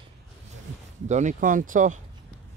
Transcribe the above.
Dani kanca.